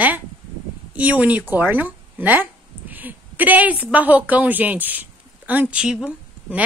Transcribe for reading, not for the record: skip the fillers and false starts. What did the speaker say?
Né? E unicórnio, né? Três barrocão, gente, antigo, né?